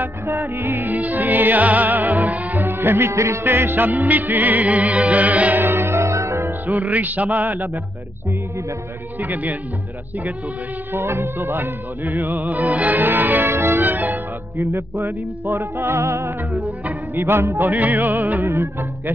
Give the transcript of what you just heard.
Caricia que mi tristeza mitigue. Su risa mala me persigue y me persigue mientras sigue tu responso bandoneón. ¿A quién le puede importar mi bandoneón? Que